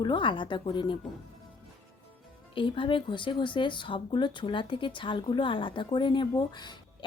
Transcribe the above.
আলাদা করে নেব। এইভাবে ঘষে ঘষে সবগুলো ছোলা থেকে ছালগুলো আলাদা করে নেব।